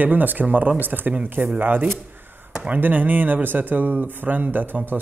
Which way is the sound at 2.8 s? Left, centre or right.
Right.